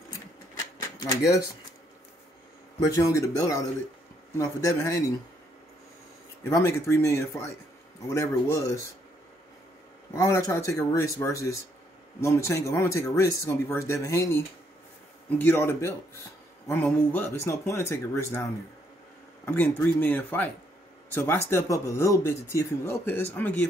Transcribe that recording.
I guess. But you don't get a belt out of it. You know, for Devin Haney, if I make a $3 million fight or whatever it was, why would I try to take a risk versus Lomachenko? If I'm going to take a risk, it's going to be versus Devin Haney and get all the belts. Or I'm going to move up. It's no point in taking a risk down there. I'm getting $3 million a fight. So if I step up a little bit to Teofimo Lopez, I'm going to get